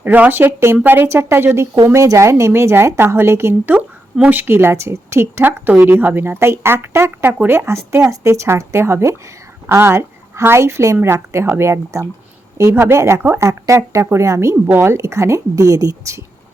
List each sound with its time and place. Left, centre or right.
0.0 s speech: right
1.0 s speech: right
1.9 s speech: right
4.3 s speech: right
6.5 s a woman's voice: right
13.5 s a woman's voice: right